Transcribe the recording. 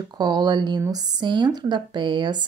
Cola ali no centro da peça.